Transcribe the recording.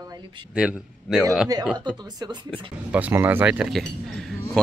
Najljubši del dneva. Del dneva, toto besedo sem iskala. Pa smo na zajtrki.